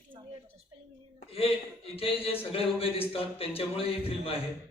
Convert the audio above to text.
हे इथे जे सगळे उभे दिसतात त्यांच्यामुळे ही फिल्म आहे.